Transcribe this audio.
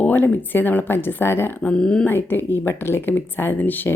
Mix ചെയ്ത് നമ്മൾ പഞ്ചസാര നന്നായിട്ട് ഈ ബട്ടറിലേക്ക് മിക്സ് ആയതിന് ശേഷം.